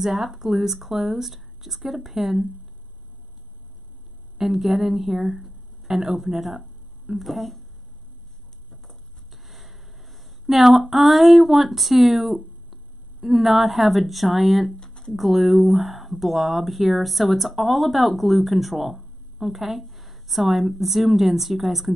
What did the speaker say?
Zap glue's closed, just get a pin and get in here and open it up, okay? Now I want to not have a giant glue blob here, so it's all about glue control, okay? So I'm zoomed in so you guys can